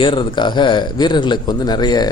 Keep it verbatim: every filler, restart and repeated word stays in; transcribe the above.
ஏறுறதுக்காக வீரர்களுக்கு வந்து நிறைய.